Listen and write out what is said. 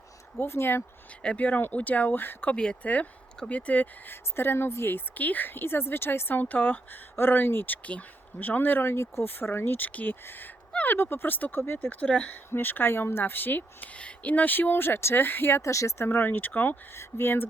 Głównie biorą udział kobiety, kobiety z terenów wiejskich i zazwyczaj są to rolniczki, żony rolników, rolniczki, no albo po prostu kobiety, które mieszkają na wsi. I no siłą rzeczy, ja też jestem rolniczką, więc